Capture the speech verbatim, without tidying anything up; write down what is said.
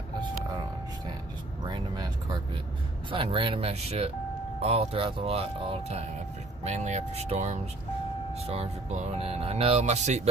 That's what I don't understand. Just random ass carpet. I find random ass shit all throughout the lot all the time. After, mainly after storms. Storms are blowing in. I know my seatbelt.